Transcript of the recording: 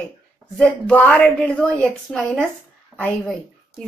Z bar எப்படி எழுதுவோம்? X minus iy.